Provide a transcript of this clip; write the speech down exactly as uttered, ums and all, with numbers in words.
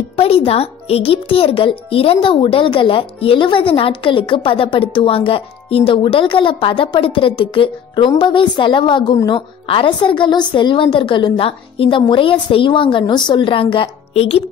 இப்படிதான் எகிப்தியர்கள் இறந்த உடல்களை எழுபது நாட்களுக்கு பதப்படுத்துவாங்க. இந்த உடல்களை பதப்படுத்துறதுக்கு ரொம்பவே செலவாகும்னு அரசர்களும் செல்வந்தர்களும் தான் இந்த முறையை செய்வாங்கன்னு சொல்றாங்க. எகிப்து.